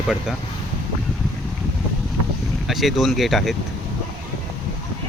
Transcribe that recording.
पडतं. असे दोन गेट आहेत.